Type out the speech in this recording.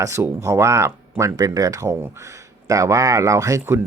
สูง เพราะว่ามันเป็นเรือธง แต่ว่าเราให้คุณ